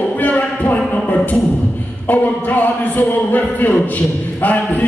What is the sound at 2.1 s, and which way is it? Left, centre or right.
A man's voice, left.